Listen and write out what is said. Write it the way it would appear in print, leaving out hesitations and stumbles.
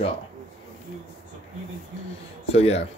So yeah.